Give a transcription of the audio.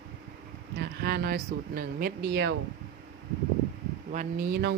ฮานอยสูตร1เม็ดเดียว วันนี้น้อง